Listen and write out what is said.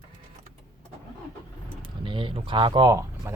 ตอนนี้ลูกค้าก็มา